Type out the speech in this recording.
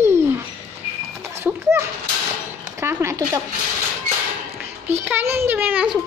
Suka lah. Sekarang aku nak tutup. Pika ni dia memang suka.